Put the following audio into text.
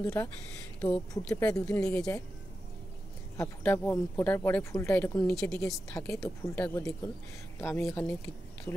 বন্ধুরা, তো ফুটতে প্রায় দুদিন লেগে যায়। আর ফোটার পরে ফুলটা এরকম নিচের দিকে থাকে। তো ফুলটা একবার দেখুন। তো আমি এখানে তুলে।